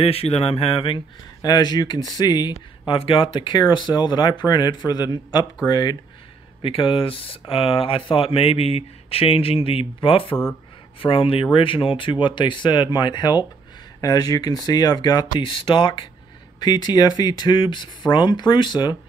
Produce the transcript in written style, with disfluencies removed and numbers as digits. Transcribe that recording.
Issue that I'm having. As you can see, I've got the Karousel that I printed for the upgrade because I thought maybe changing the buffer from the original to what they said might help. As you can see, I've got the stock PTFE tubes from Prusa.